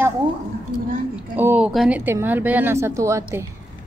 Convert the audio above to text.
Oh, ang kakuran. Oh, gani te, mahal ba yan sa tuwa te?